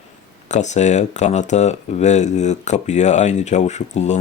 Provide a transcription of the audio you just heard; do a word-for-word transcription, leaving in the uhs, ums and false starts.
Kasaya, kanata ve kapıya aynı çavuşu kullanılıyor.